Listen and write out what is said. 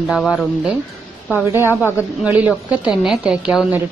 ഉണ്ടാവാറുണ്ട്. അപ്പോൾ അവിടെ ആ ഭാഗങ്ങളിലൊക്കെ തന്നെ തേക്കാവുന്ന ഒരു